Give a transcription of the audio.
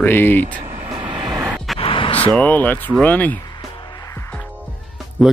Great. So let's running. Look.